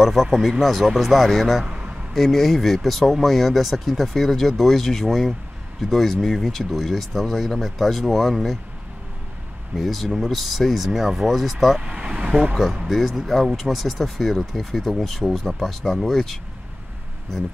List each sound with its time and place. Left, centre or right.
0.0 s speech: centre
9.8 s speech: centre
11.8 s speech: right
12.8 s speech: centre